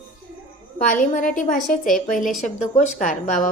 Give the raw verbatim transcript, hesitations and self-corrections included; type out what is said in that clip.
पाली मराठी भाषेचे पहिले शब्दकोशकार बाबा.